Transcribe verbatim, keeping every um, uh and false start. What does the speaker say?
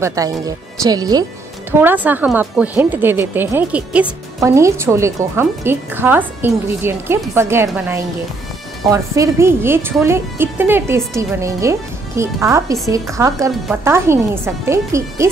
बताएंगे। चलिए थोड़ा सा हम आपको हिंट दे देते हैं कि इस पनीर छोले को हम एक खास इंग्रेडिएंट के बगैर बनाएंगे और फिर भी ये छोले इतने टेस्टी बनेंगे कि आप इसे खाकर बता ही नहीं सकते कि इस।